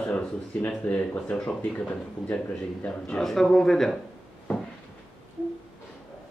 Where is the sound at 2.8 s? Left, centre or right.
Left.